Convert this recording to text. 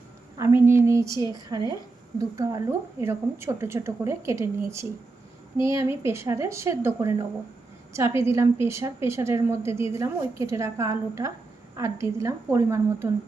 আমি নিয়ে নিয়েছি এখানে দুটো আলু, এরকম ছোট ছোট করে কেটে নিয়েছি। নিয়ে আমি প্রেশারে সেদ্ধ করে নেব। চাপিয়ে দিলাম প্রেশারের মধ্যে দিয়ে দিলাম ওই কেটে রাখা আলুটা, আর দিয়ে দিলাম পরিমাণ মতন।